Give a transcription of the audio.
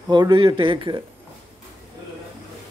How do you take?